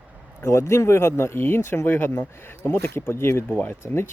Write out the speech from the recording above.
Одним вигодно, і іншим вигодно, тому такі події відбуваються. Не